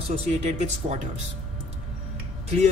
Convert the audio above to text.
Associated with squatters.